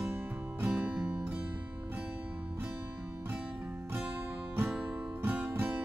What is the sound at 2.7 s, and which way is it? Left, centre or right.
Music, right.